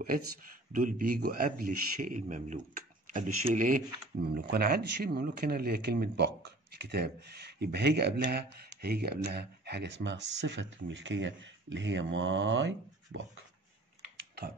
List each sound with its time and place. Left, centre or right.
0.7 s speech: right